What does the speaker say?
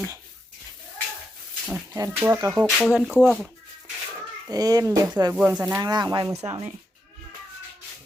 เฮือนครัวกับหกเฮือนครัว เต็มเดี๋ยวสวยบวงสนางล่างไว้มื้อเช้านี่